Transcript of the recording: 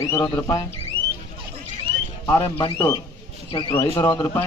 501 ರೂಪಾಯಿ. RM Bantur ಶೆಟ್ರು 501 ರೂಪಾಯಿ.